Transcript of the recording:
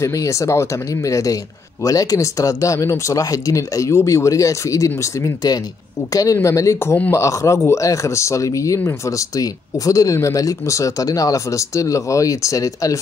1187 ميلاديا، ولكن استردها منهم صلاح الدين الأيوبي ورجعت في إيد المسلمين تاني. وكان المماليك هم أخرجوا آخر الصليبيين من فلسطين، وفضل المماليك مسيطرين على فلسطين لغاية سنة.